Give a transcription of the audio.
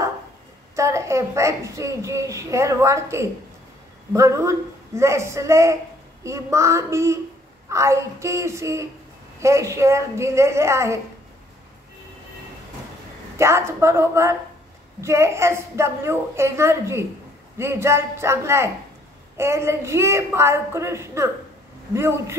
तर FMCG share वाढतील, म्हणून नेस्ले, इमामी, ITC हे शेअर दिलेले आहेत. त्याचबरोबर JSW energy result चांगला आहे. LG Balkrishna mutual.